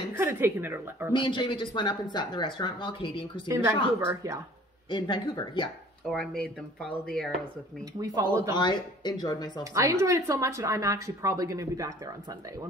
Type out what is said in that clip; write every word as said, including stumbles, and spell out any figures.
Could have taken it or, le- or left Me and Jamie just went up and sat in the restaurant while Katie and Christina in Vancouver. Shopped. Yeah. In Vancouver, yeah. Or I made them follow the arrows with me. We followed them. oh, I enjoyed myself so much. I enjoyed it so much that I'm actually probably going to be back there on Sunday when